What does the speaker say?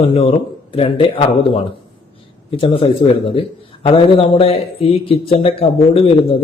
90ഉം 2.60ഉമാണ് കിച്ചണിന്റെ size വരുന്നത്. അതായത് നമ്മുടെ ഈ കിച്ചന്റെ കബോർഡ് വരുന്നത്.